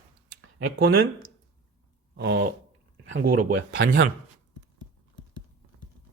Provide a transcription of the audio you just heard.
에코는 한국어로 뭐야? 반향.